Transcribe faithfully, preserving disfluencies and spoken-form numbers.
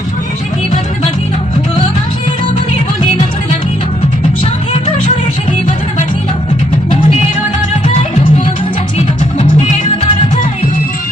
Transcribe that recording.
সুরে সে কি বাজন বাজিল, ও বাঁশের বনে বনে নাচন লাগিল, শাঁখের সুরে সে কি বাজন বাজিল, মনের দরজায় গোপন যাচিল, মনের দরজায়।